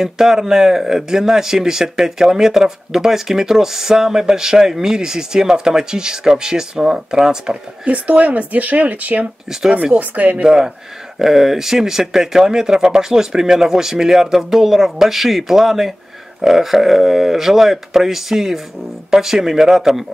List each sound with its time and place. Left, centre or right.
0.0 s speech: centre
7.8 s speech: right
9.2 s speech: centre
9.9 s speech: right
10.4 s speech: centre